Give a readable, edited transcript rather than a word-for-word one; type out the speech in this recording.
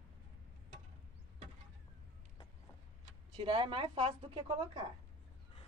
Tirar é mais fácil do que colocar.